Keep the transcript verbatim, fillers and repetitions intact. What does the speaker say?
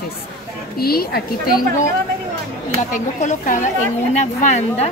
Y aquí tengo, la tengo colocada en una banda.